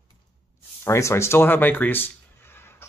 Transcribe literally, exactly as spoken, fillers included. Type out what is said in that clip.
All right, so I still have my crease.